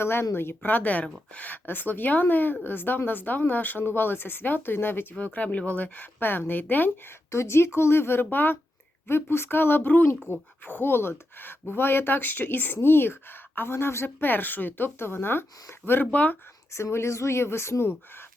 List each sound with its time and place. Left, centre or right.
0.0 s speech: left
5.2 s speech: left
6.1 s speech: left
7.3 s speech: left
10.3 s speech: left
10.7 s speech: left
16.1 s speech: left
16.7 s speech: left